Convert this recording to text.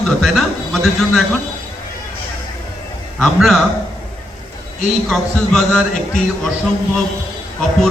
তাই না আমাদের জন্য? এখন আমরা এই কক্সবাজার একটি অসম্ভব।